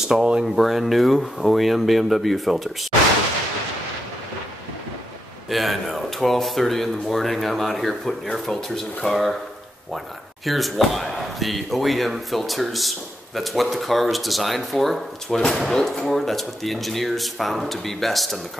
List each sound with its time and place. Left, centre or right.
0.1 s speech: centre
0.6 s speech: centre
5.5 s speech: centre
10.4 s speech: centre